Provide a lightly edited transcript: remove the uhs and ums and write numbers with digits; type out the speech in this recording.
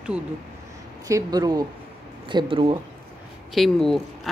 Tudo. Quebrou, quebrou, queimou.